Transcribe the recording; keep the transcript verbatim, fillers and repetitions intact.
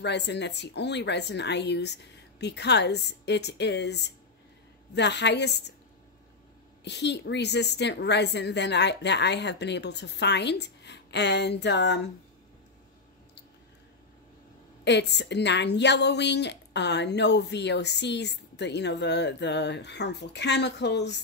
Resin. That's the only resin I use because it is the highest heat resistant resin that I that I have been able to find, and um, it's non-yellowing, uh, no V O Cs, the you know the the harmful chemicals.